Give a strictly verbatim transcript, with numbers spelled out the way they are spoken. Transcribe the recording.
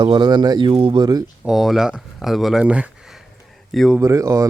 അതുപോലെ തന്നെ യൂബർ, ഓല, അതുപോലെ തന്നെ യൂബർ, ഓല.